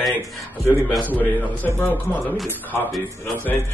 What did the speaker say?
I was really messing with it, and I was like, bro, come on, let me just copy. You know what I'm saying?